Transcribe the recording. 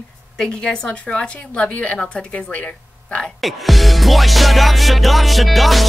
Thank you guys so much for watching. Love you, and I'll talk to you guys later. Bye. Boy, shut up, shut up, shut up.